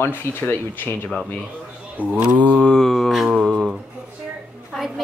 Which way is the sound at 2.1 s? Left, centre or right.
Right.